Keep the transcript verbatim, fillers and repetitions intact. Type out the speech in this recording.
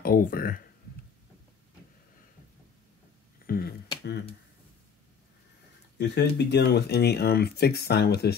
Over. Mm-hmm. You could be dealing with any um fixed sign with this.